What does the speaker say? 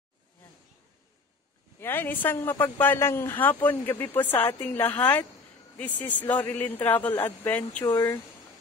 Yan, isang mapagpalang hapon, gabi po sa ating lahat. This is Lorilyn Travel Adventure.